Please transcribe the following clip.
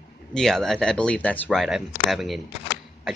Yeah, I believe that's right. I'm having an. I